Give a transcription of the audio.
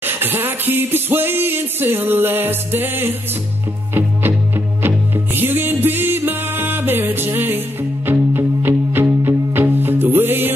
I keep you swaying till the last dance. You can be my Mary Jane. The way you